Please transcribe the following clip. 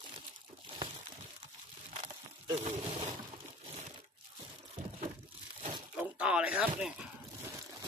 ลงต่อเลยครับนี่